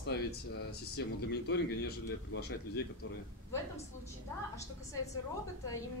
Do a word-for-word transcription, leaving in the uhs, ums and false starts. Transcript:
Ставить э, систему для мониторинга, нежели приглашать людей, которые... В этом случае да. А что касается робота, именно.